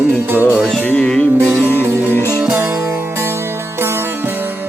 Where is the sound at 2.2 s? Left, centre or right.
Left.